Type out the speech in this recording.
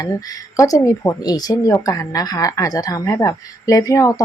ก็จะมีผลอีกเช่นเดียวกันนะคะ อาจจะทำให้แบบเล็บที่เรา